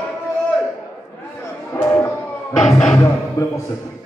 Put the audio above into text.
Ne, to dělat, bude muset.